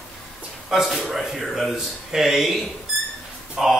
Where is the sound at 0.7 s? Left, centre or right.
Centre.